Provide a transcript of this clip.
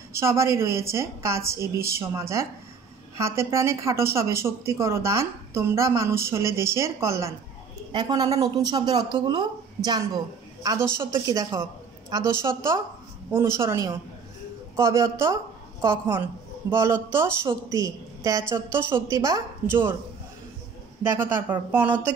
সবারই রয়েছে কাজ এ বিশ্ব মাজার। হাতে প্রাণে খাটো সবে শক্তি করো দান, তোমরা মানুষ হলে দেশের কল্যাণ। এখন আমরা নতুন শব্দের অর্থগুলো জানবো। আদর্শত্ব কি দেখো, আদর্শত্ব অনুসরণীয়। কবে অর্থ কখন, বলত্ব শক্তি, ত্যাচত্ব শক্তি বা জোর। দেখো তারপর পণত্ব।